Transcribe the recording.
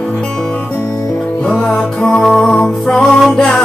Well, I come from down.